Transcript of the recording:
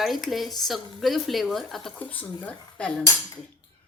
डाळीतले सगळे फ्लेवर आता खूप सुंदर बॅलन्स होते.